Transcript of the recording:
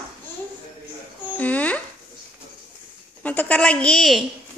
Mau tukar lagi?